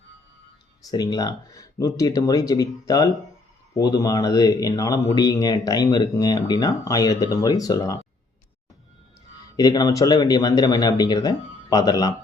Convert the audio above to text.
சரிங்களா? 108 முறை ஜெபித்தால் போதுமானது. என்னால் முடியுங்க, டைம் இருக்குங்க அப்படின்னா 1008 முறை சொல்லலாம். இதுக்கு நம்ம சொல்ல வேண்டிய மந்திரம் என்ன அப்படிங்கிறத பார்த்துடலாம்.